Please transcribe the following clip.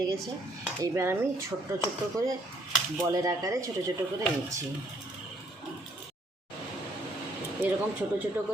গেছে। এইবার আমি ছোট্ট ছোট্ট করে বলের আকারে ছোট ছোট করে নিচ্ছি। এরকম ছোট ছোট করে।